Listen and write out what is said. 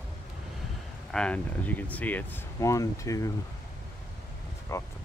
And as you can see, it's 1, 2, let's go up to